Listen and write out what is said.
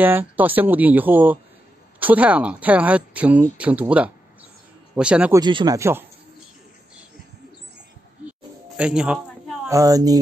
到仙姑顶以后出太阳了，太阳还挺毒的。我现在过去去买票。哎，你好，你。